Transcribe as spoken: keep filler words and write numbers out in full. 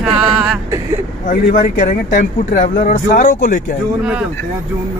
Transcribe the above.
हाँ। अगली बार करेंगे टेम्पू ट्रैवलर और सारों को लेके आएंगे। जून में चलते हैं, जून में।